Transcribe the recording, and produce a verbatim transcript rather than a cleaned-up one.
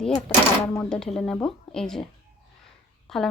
দিয়ে একটা থালার মধ্যে ঢেলে নেব। এই যে থালার।